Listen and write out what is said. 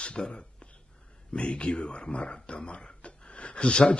მცდარად, მე იგივე ვარ მარად და მარად. სად.